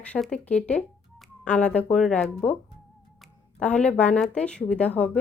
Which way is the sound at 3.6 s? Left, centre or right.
Centre.